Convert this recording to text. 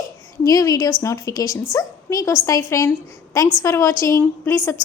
New videos notifications మీకు వస్తాయి friends. Thanks for watching. Please subscribe.